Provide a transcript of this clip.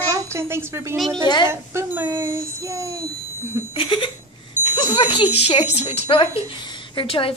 Watching. Thanks for being with us at Boomers. Yay! Brookie shares her toy. Her toy.